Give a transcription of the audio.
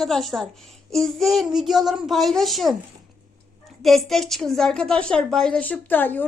Arkadaşlar izleyin, videolarımı paylaşın. Destek çıkınız arkadaşlar, paylaşıp da.